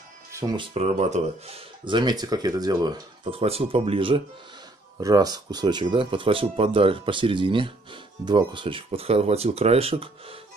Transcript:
Всю мышцу прорабатывая. Заметьте, как я это делаю. Подхватил поближе. Раз кусочек, да? Подхватил подальше, посередине. Два кусочка. Подхватил краешек.